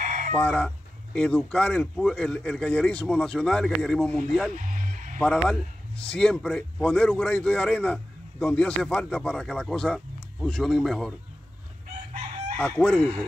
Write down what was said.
Para educar el gallerismo nacional, el gallerismo mundial, para dar siempre, poner un granito de arena donde hace falta para que la cosa funcione mejor. Acuérdense.